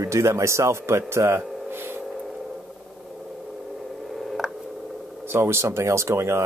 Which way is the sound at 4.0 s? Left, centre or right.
Centre.